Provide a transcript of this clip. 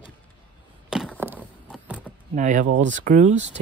Now you have all the screws.